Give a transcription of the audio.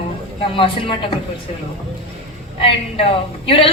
ನಮ್ಮ cinematographer sir and ಇವರೆಲ್ಲ.